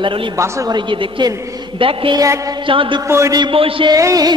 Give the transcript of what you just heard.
আল্লাহর ওলি বাসর ঘরে গিয়ে দেখছেন, দেখে এক চাঁদ পরি বসে।